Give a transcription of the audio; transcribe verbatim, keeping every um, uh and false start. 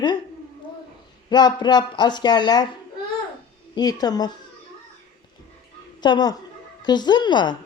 Rap rap askerler. İyi tamam. Tamam. Kızdın mı?